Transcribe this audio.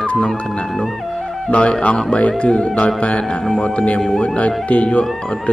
ក្នុងខណៈនោះ ដោយអង្គ3 គឺដោយប្រេតអនុមោទនាមួយ ដោយទាយកឧទ្ទិស។